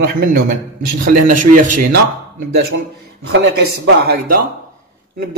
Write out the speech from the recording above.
نروح منه من باش نخليه هنا شوية خشينه، نبدا شغل نخلي قيس صباع هكذا، نبدا.